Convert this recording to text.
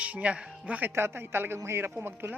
Niya. Bakit, tatay? Talagang mahirap po magtula.